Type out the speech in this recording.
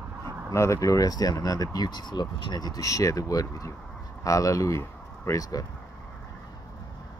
Another glorious day and another beautiful opportunity to share the word with you. Hallelujah. Praise God.